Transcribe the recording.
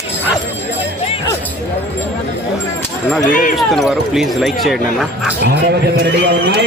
అన్న, వీడియో చూస్తున్న వారు ప్లీజ్ లైక్ చేయండి అన్న. ఆరవ జత రెడీగా ఉన్నాయి.